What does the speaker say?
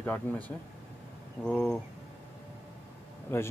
Garden में से वो।